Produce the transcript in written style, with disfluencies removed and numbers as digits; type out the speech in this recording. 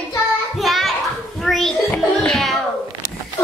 That freaked me out.